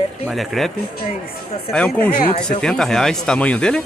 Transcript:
Malha crepe. É isso, tá Aí é um conjunto, R$ 70. Tamanho dele?